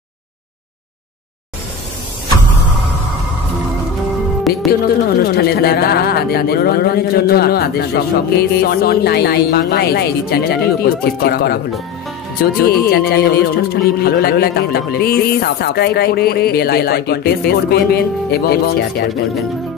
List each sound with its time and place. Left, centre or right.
4.5 s music: centre
5.2 s speech: left